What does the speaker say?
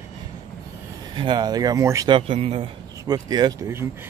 Yeah, they got more stuff than the Swift gas station.